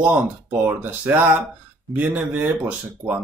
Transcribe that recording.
Want por desear viene de, pues, cuando